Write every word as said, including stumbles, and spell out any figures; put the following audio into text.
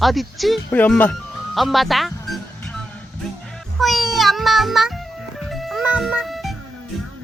어딨지? 호이 엄마. 엄마다. 호이 엄마 엄마 엄마 엄마.